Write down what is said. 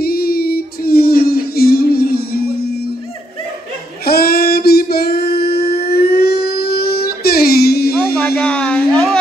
To you. Happy birthday. Oh my God. Oh.